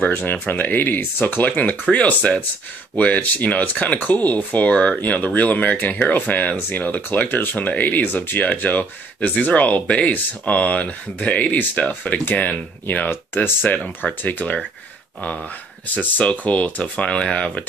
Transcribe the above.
Version from the 80s. So collecting the Kre-O sets, which, you know, it's kind of cool for, you know, the real American hero fans, you know, the collectors from the 80s of G.I. Joe, is these are all based on the 80s stuff. But again, you know, this set in particular, it's just so cool to finally have a